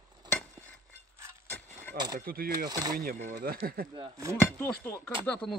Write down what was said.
А, так тут ее особо и не было, да? Да. Ну, то, что когда-то.